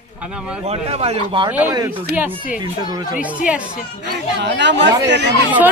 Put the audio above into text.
কটা বাজে? 12টা বাজে তো। বৃষ্টি আসছে, বৃষ্টি আসছে।